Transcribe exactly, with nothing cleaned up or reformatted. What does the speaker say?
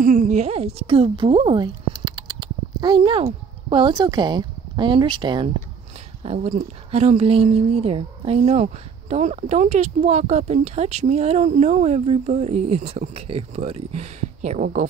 Yes, good boy. I know. Well, it's okay. I understand. I wouldn't, I don't blame you either. I know. Don't, don't just walk up and touch me. I don't know everybody. It's okay, buddy. Here, we'll go.